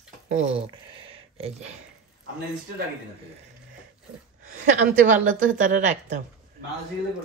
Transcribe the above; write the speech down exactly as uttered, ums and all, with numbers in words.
হুম, এই যে আনতে পারলে তো তারা রাখতাম।